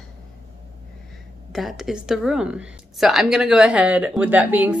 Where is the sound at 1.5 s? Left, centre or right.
Centre.